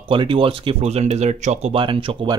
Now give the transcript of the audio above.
Quality walls के frozen dessert, chocobar and chocobar.